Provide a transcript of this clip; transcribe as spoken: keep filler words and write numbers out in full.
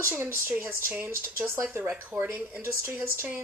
Publishing industry has changed just like the recording industry has changed.